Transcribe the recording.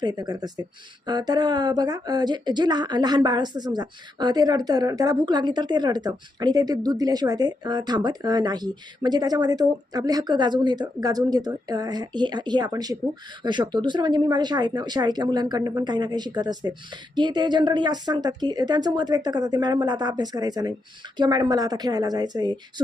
प्रयत्न करत असते. तर बघा, जे जे लहान बाळ असतं समजा, ते रडतं, त्याला भूक लागली तर ते रडतं आणि ते ते दूध दिल्याशिवाय ते थांबत नाही. म्हणजे त्याच्यामध्ये तो आपले हक्क गाजवून घेतो. हे हे आपण शिकू शकतो. दुसरं म्हणजे मी माझ्या शाळेतल्या मुलांकडनं पण काही ना काही शिकत असते, की ते जनरली असं सांगतात की त्यांचं मत व्यक्त करतात, की मॅडम, मला आता अभ्यास करायचा नाही किंवा मॅडम, मला आता खेळायला जायचं आहे.